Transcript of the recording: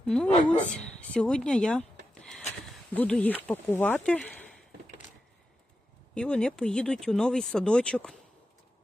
Ну і ось сьогодні я буду їх пакувати, і вони поїдуть у новий садочок.